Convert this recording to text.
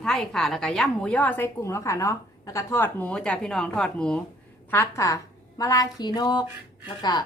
ไทยค่ะ แล้วก็ย่ำหมูย่อใส่กุ้งเนาะค่ะเนาะแล้วก็ทอดหมูจ้ะพี่น้องทอดหมูพักค่ะมะระขี้นก แล้วก็